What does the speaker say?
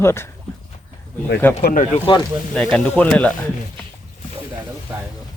ด ครับ คนเลยทุกคน ได้กันทุกคนเลยล่ะ ได้แล้วตายเนาะ